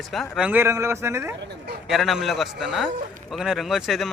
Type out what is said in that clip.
రంగు ఏ రంగులోకి వస్తుంది ఇది? ఎర్ర నమ్మిలోకి వస్తానా? ఓకేనా, రంగు వచ్చి అయితే.